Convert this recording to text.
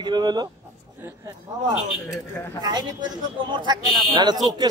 কিভাবে হলো? বাবা, কাহিনী করে তো কোমর থাকবে না। না, চোখকে।